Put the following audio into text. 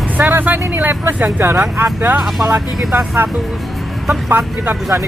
Saya rasa ini nilai plus yang jarang ada, apalagi kita satu tempat kita bisa.